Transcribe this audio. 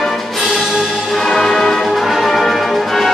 (no speech)